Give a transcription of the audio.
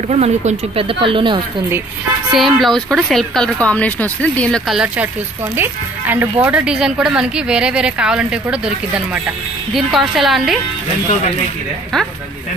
కూడా మనకి కొంచెం పెద్ద పళ్ళునే వస్తుంది. సేమ్ బ్లౌజ్ కూడా self colour combination వస్తుంది. దీనిలో కలర్ చార్ట్ చూసుకోండి. And border design కూడా మనకి వేరే వేరే కావాలంటే కూడా దొరికిద్ది అనమాట. దీని కాస్ట్ ఎలా అండి? 10,000.